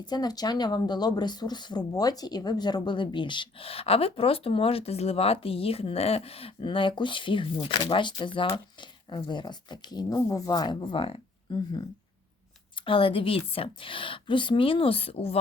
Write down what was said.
І це навчання вам дало б ресурс в роботі, і ви б заробили більше. А ви просто можете зливати їх не на якусь фігню, пробачте за вираз такий. Ну, буває, буває. Угу. Але дивіться, плюс-мінус у